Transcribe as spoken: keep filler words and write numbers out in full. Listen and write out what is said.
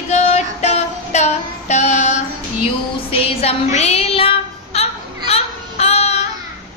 T, T, T. U says umbrella. A, A, A.